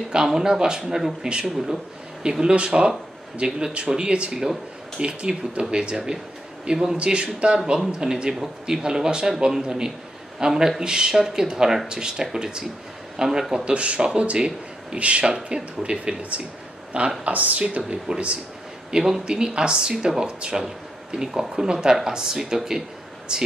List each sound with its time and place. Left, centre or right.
0.1 s speech: centre
0.9 s speech: centre
2.5 s speech: right
4.4 s speech: centre
13.7 s speech: right
16.2 s speech: right
17.8 s speech: right
18.9 s speech: centre
20.6 s speech: centre